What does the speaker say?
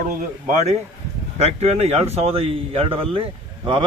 ಮಾಡಿ ಫ್ಯಾಕ್ಟ್ರಿಯನ್ನು 2002ರಲ್ಲಿ ಪ್ರಾರಂಭ.